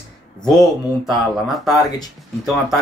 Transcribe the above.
Vou montar lá na Target. Então a